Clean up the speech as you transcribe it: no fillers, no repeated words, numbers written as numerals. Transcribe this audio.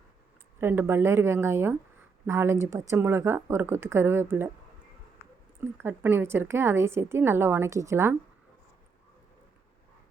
2 பல்லாரி வெங்காயம், 4-5 பச்சை மிளகா, ஒரு கொத்து கருவேப்பிலை கட் பண்ணி வச்சுருக்கேன். அதையும் சேர்த்து நல்லா வணக்கிக்கலாம்.